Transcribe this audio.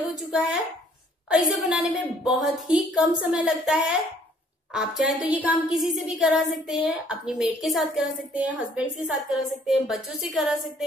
हो चुका है और इसे बनाने में बहुत ही कम समय लगता है। आप चाहें तो ये काम किसी से भी करा सकते हैं, अपनी मेड के साथ करा सकते हैं, हस्बैंड के साथ करा सकते हैं, बच्चों से करा सकते हैं।